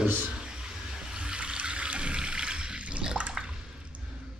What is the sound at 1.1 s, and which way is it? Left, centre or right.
Toilet flush, right.